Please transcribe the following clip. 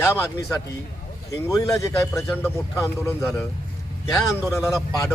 या मागणीसाठी हिंगोलीला जे काही प्रचंड मोठं आंदोलन झालं, त्या आंदोलनाला पाठ.